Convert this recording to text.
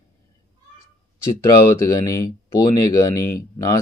చిత్రావతి కానీ, పూణే కానీ,